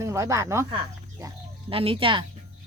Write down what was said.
100 บาทเนาะ ค่ะ ด้านนี้จ้ะ